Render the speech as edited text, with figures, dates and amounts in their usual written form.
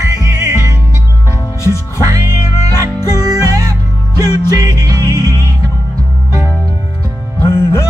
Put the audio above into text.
She's crying like a refugee.